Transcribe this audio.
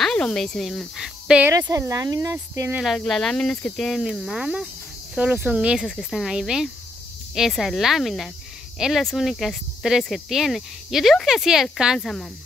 Malo, me dice mi mamá. Pero esas láminas, tiene las láminas que tiene mi mamá, solo son esas que están ahí, ¿ve? Esas láminas. Es las únicas tres que tiene. Yo digo que así alcanza, mamá.